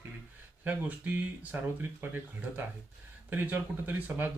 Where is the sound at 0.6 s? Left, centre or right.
Right.